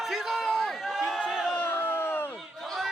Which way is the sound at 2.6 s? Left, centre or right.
Centre.